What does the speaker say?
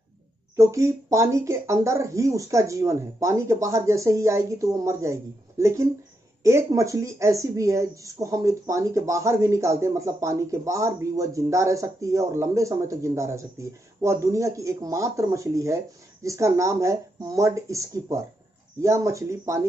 क्योंकि पानी के अंदर ही उसका जीवन है। पानी के बाहर जैसे ही आएगी तो वो मर जाएगी। लेकिन एक मछली ऐसी भी है जिसको हम पानी के बाहर भी निकालते हैं, मतलब पानी के बाहर भी वह जिंदा रह सकती है और लंबे समय तक जिंदा रह सकती है। वह दुनिया की एकमात्र मछली है जिसका नाम है मड स्किपर। यह मछली पानी